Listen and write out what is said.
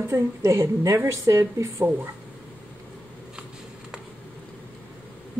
Something they had never said before.